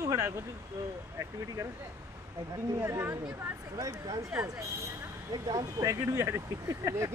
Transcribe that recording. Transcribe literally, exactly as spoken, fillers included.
खड़ा है, कुछ एक्टिविटी करो। एक्टिंग नहीं आती है। एक डांस एक डांस पैकेट भी आ जाएगी।